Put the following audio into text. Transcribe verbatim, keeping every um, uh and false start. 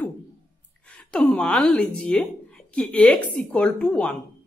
To. तो मान लीजिए कि x equal to one.